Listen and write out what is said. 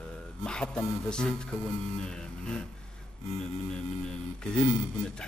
المحطة من نفسها تتكون من كثير من البنى.